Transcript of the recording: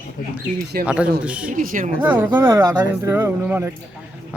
28, 29। হ্যাঁ, ওরকমই হবে, 28, 29 হবে অনুমানিক।